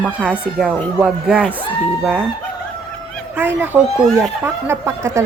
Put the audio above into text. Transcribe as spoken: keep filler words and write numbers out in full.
Makasigaw, wagas, di ba? Ay nako kuya, pak na pak ka talaga.